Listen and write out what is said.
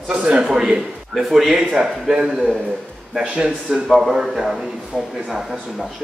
Ça, c'est un 48. Le 48, c'est la plus belle machine style bobber qu'Harley font présentement sur le marché.